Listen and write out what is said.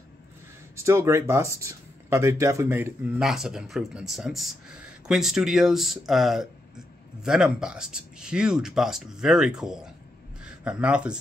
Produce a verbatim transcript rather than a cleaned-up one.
Still a great bust, but they've definitely made massive improvements since. Queen Studios uh, Venom bust. Huge bust. Very cool. That mouth is